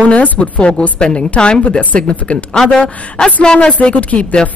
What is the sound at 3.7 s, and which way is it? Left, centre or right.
Speech, left.